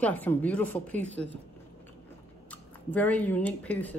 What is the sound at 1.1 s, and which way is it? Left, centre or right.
Speech, right.